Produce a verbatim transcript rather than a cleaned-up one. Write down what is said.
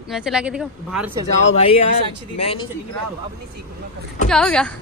मैं चला के दिखाऊं? बाहर चल जाओ भाई यार, मैं नहीं सीख रहा, अब नहीं सीखूंगा। क्या हो गया?